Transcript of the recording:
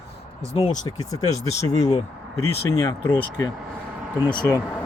Знову ж таки, це теж здешевило рішення трошки, тому що.